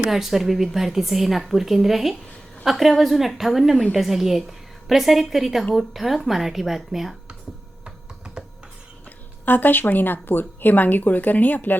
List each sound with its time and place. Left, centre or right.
0.1 s a woman's voice: centre
7.9 s computer keyboard: centre
9.0 s speech: left